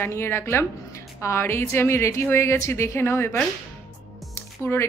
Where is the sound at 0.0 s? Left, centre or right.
Left.